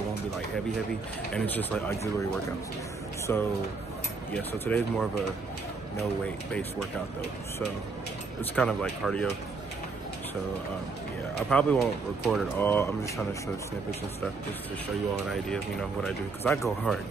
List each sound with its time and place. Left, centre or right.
1.3 s speech: centre
3.3 s speech: centre
4.6 s speech: centre
8.5 s speech: centre
11.5 s speech: centre
15.3 s speech: centre